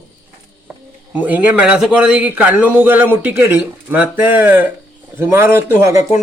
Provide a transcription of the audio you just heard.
ಹಿಂಗೆ ಮೆಣಸು ಕೊರದಿಗೆ ಕಣ್ಣು ಮೂಗೆಲ್ಲ ಮುಟ್ಟಿಕೆಡಿ ಮತ್ತೆ ಸುಮಾರು ಹೊತ್ತು ಹೊಗಕೊಂಡು.